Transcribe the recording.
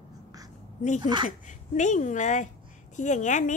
นิ่ง นิ่งเลย ที่อย่างเงี้ย